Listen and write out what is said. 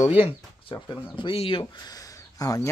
Bien, o sea, fueron al río a bañar.